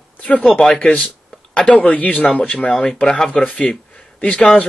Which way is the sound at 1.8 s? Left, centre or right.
Left.